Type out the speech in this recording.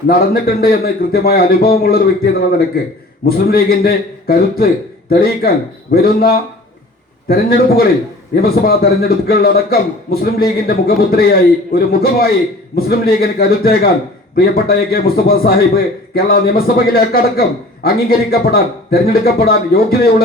നടന്നിട്ടുണ്ട് എന്ന് കൃത്യമായ അനുഭവമുള്ള ഒരു വ്യക്തി എന്നുള്ള നിലക്ക് മുസ്ലിം ലീഗിന്റെ കരുത്ത് തെളിയിക്കാൻ വരുന്ന തെരഞ്ഞെടുപ്പുകളിൽ, നിയമസഭാ തെരഞ്ഞെടുപ്പുകളിലടക്കം മുസ്ലിം ലീഗിന്റെ മുഖമുദ്രയായി, ഒരു മുഖമായി മുസ്ലിം ലീഗിന് കരുത്തേകാൻ പ്രിയപ്പെട്ട AK Mustafa Sahib Kerala നിയമസഭയിലേക്കടക്കം അംഗീകരിക്കപ്പെടാൻ, തെരഞ്ഞെടുക്കപ്പെടാൻ യോഗ്യതയുള്ള.